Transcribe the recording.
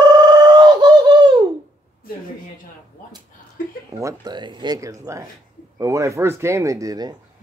They're looking at you like, what the heck? What the heck is that? But when I first came, they did it.